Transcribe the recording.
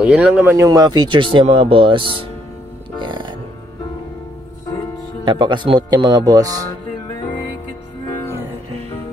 Yun lang naman yung mga features niya, mga boss. Yan. Napaka-smooth niya, mga boss. Yan.